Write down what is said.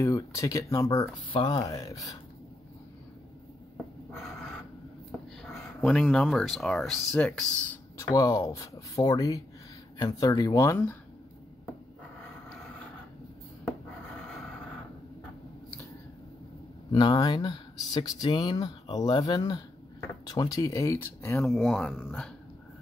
Ticket number 5. Winning numbers are 6, 12, 40, and 31. 9, 16, 11, 28, and 1.